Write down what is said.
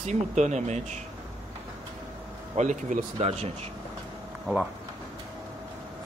Simultaneamente. Olha que velocidade, gente. Olha lá.